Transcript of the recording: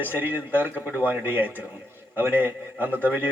ശരീരം തകർക്കപ്പെടുവാനിടയായിത്തീർന്നു. അവനെ അന്നത്തെ വലിയ